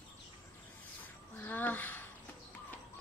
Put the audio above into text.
Wah.